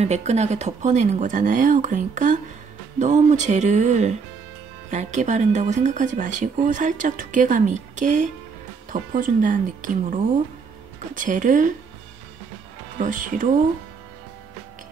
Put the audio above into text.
매끈하게 덮어내는 거잖아요. 그러니까 너무 젤을 얇게 바른다고 생각하지 마시고 살짝 두께감 있게 덮어준다는 느낌으로 젤을 브러쉬로.